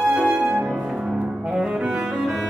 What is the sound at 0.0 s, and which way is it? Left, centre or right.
Music, centre.